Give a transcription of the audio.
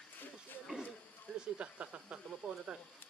លូស៊ី លូស៊ី លូស៊ីតាតាតាតាមកបងទៅ។